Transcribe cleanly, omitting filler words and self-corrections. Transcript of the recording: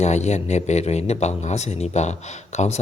ညာရပ်နယ်ပယ်တွင်နှစ်ပေါင်း50နီးပါးခေါင်း